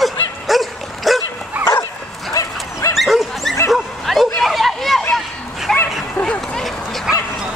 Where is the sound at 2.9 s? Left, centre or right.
Centre.